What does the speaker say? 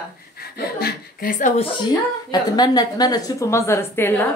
Guys، أول شيء أتمنى تشوفوا منظر ستيلا.